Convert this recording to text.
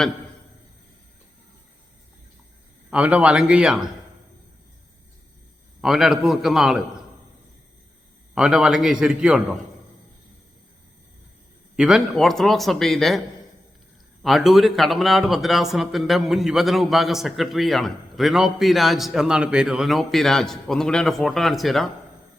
അവന്റെ വലങ്കൈയാണ് അവന്റെ അടുത്ത് നിൽക്കുന്ന ആൾ. അവന്റെ വലങ്കൈ ശരിക്കും ഉണ്ടോ? ഇവൻ ഓർത്തഡോക്സ് സഭയിലെ അടൂര് കടമ്പനാട് ഭദ്രാസനത്തിന്റെ മുൻ യുവജന വിഭാഗം സെക്രട്ടറിയാണ്. റിനോ പി രാജ് എന്നാണ് പേര്. റിനോ പി രാജ്. ഒന്നും കൂടി അവന്റെ ഫോട്ടോ കാണിച്ചു തരാം.